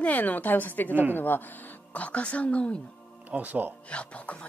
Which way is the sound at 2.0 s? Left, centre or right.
Left.